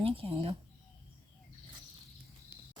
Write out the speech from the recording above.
ยังแข็งอยู่